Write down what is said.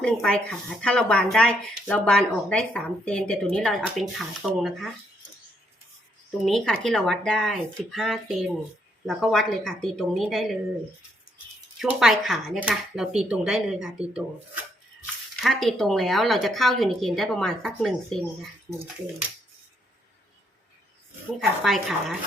หนึ่งปลายขาถ้าเราบานได้เราบานออกได้3 เซนแต่ตัวนี้เราเอาเป็นขาตรงนะคะ ตรงนี้ค่ะที่เราวัดได้15 เซนเราก็วัดเลยค่ะ ตีตรงนี้ได้เลย ช่วงปลายขาเนี่ยค่ะ เราตีตรงได้เลยค่ะ ตีตรง ถ้าตีตรงแล้วเราจะเข้าอยู่ในเกณฑ์ได้ประมาณสัก1 เซนค่ะ1 เซน นี่ค่ะปลายขา